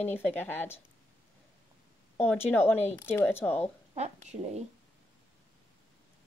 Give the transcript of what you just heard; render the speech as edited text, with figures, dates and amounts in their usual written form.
Minifigure head? Or do you not want to do it at all? Actually,